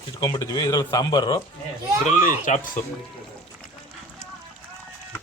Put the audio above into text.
ಇಟ್ಕೊಂಡ್ಬಿಟ್ಟಿದ್ವಿ. ಇದರಲ್ಲಿ ಸಾಂಬಾರು, ಇದರಲ್ಲಿ ಚಾಪ್ಸು.